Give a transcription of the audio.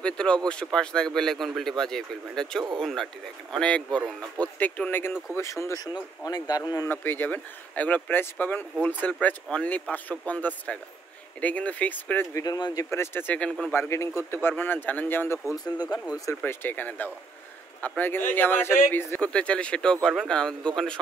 পেতে হলে অবশ্যই পাশে থাকা বেল আইকন বেলটি বাজিয়ে ফেলবেন। এটা হচ্ছে ওড়নাটি দেখেন, অনেক বড় ওড়না, প্রত্যেকটি ওড়না কিন্তু খুবই সুন্দর সুন্দর অনেক দারুণ ওড়না পেয়ে যাবেন। এগুলো প্রাইস পাবেন wholesale price only 550 টাকা। এটা কিন্তু ফিক্সড প্রাইস, ভিডিওর মধ্যে যে প্রাইসটা সেখানে কোনো বার্গেনিং করতে পারবেন না। জানেন যে আমাদের হোলসেল দোকান, হোলসেল প্রাইসটা এখানে দেওয়া। আপনারা কিন্তু নিয়ে আমাদের সাথে বিজনেস করতে চাইলে সেটাও পারবেন, কারণ আমাদের দোকানে।